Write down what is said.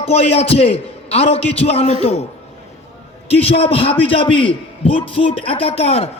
কই আছে আরো কিছু আনত। কি সব হাবিজাবি ভুটফুট একাকার।